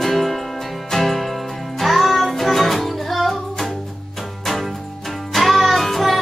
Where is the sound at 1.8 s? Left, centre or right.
Centre.